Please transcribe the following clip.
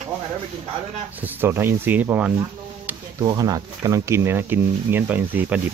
สดๆนะอินทรีนี่ประมาณ ตัวขนาดกำลังกินเลยนะกินเงี้ยนปลาอินทรีปลาดิบ